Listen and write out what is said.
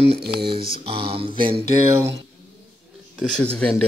Is Vendale. This is Vendale.